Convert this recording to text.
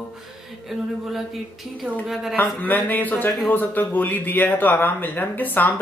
इन्होंने बोला कि ठीक है हो गया। अगर मैंने ये सोचा कि हो सकता है गोली दिया है तो आराम मिल जाए, हमके शाम।